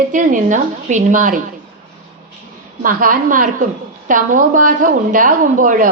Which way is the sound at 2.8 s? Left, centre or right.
Right.